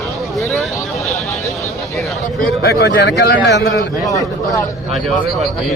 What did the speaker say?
కొంచెం వెనకాలండి అందరూ.